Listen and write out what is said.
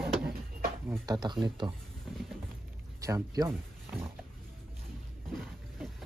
Ang tatak nito. Champion. Oh.